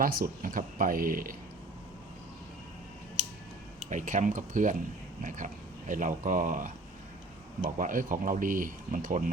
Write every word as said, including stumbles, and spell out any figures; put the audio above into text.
ล่าสุดนะครับไป ไปแคมป์กับเพื่อนนะครับไอเราก็ บอกว่าเอ้ยของเราดีมันทน